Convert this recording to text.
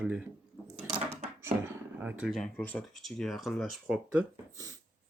O'sha aytilgan ko'rsatkichiga yaqinlashib qolibdi.